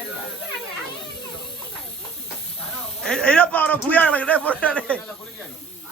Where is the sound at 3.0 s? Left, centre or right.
Centre.